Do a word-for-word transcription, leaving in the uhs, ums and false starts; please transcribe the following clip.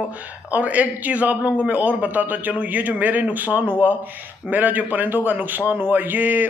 और एक चीज़ आप लोगों को मैं और बताता चलूँ, ये जो मेरे नुकसान हुआ, मेरा जो परिंदों का नुकसान हुआ, ये।